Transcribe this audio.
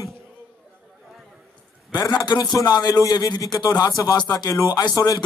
Բեռնակրություն անելու եւ իր մի կտոր հացը վաստակելու, այսօր էլ։